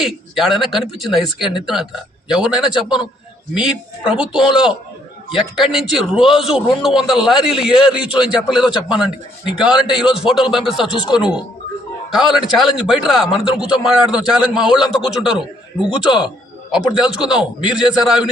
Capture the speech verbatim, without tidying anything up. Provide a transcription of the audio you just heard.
ఏడైనా కనిపించింది ఇసుక నిత్యనాథ? ఎవరినైనా చెప్పను, మీ ప్రభుత్వంలో ఎక్కడి నుంచి రోజు రెండు వందల లారీలు ఏ రీచ్లో నుంచి ఎత్తలేదో చెప్పమానండి. నీకు కావాలంటే ఈరోజు ఫోటోలు పంపిస్తా, చూసుకో నువ్వు. కావాలంటే ఛాలెంజ్, బయట రా, మన ఇద్దరం కూర్చొని మాట్లాడదాం. ఛాలెంజ్, మా వాళ్ళంతా కూర్చుంటారు, నువ్వు కూర్చో, అప్పుడు తెలుసుకుందాం మీరు చేశారా అవినీతి.